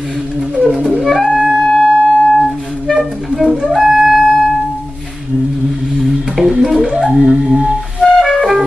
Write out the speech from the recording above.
(no speech)